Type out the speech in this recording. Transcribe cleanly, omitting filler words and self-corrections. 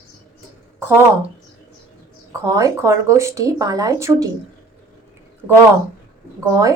খ, খয় খরগোশটি পালায় ছুটি। গ, গয়।